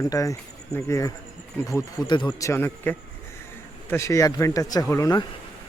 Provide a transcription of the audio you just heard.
এখানটায় নাকি ভূত ফুতে ধরছে অনেককে, তা সেই অ্যাডভেঞ্চারটা হলো না।